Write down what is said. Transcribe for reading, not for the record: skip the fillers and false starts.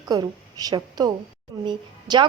करू शकतो. तुम्ही ज्या